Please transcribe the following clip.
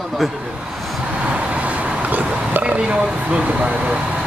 You know what to smoke about.